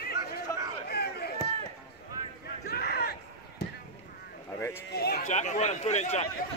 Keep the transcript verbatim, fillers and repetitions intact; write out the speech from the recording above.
Have it. Jack, well done, brilliant, Jack.